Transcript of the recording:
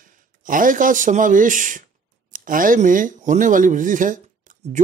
आय का समावेश आय में होने वाली वृद्धि है। जो।